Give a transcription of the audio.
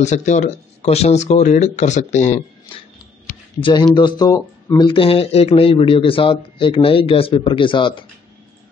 सकते हैं और क्वेश्चंस को रीड कर सकते हैं। जय हिंद दोस्तों, मिलते हैं एक नई वीडियो के साथ, एक नए गैस पेपर के साथ।